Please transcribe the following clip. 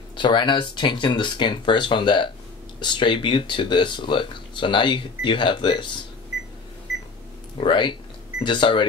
So right now it's changing the skin first from that straight view to this look. So now you have this, right? Just already.